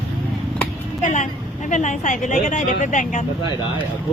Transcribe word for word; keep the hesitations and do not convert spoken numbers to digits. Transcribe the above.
ไม่เป็นไร ไม่เป็นไร ใส่ไปเลยก็ได้ เดี๋ยวไปแบ่งกัน ก็ได้ได้เอา